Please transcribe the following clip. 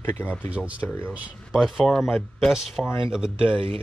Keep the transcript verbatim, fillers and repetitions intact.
Picking up these old stereos. By far my best find of the day.